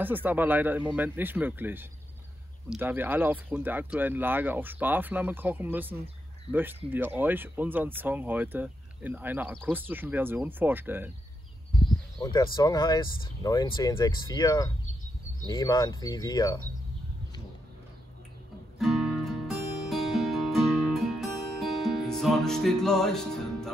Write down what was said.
Das ist aber leider im Moment nicht möglich. Und da wir alle aufgrund der aktuellen Lage auf Sparflamme kochen müssen, möchten wir euch unseren Song heute in einer akustischen Version vorstellen. Und der Song heißt 1964, Niemand wie wir. Die Sonne steht leuchtend.